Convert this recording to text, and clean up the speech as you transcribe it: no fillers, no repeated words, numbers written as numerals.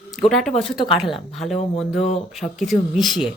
গোটা একটা বছর তো কাটালাম, ভালো মন্দ সব কিছু মিশিয়ে।